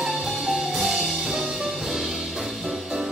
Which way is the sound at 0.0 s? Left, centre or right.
Centre.